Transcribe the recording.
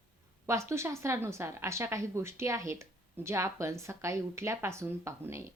वास्तुशास्त्रानुसार अशा काही गोष्टी आहेत ज्या आपण सकाळी उठल्यापासून पाहू नये.